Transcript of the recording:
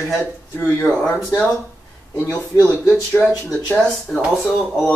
Your head through your arms now, and you'll feel a good stretch in the chest and also along.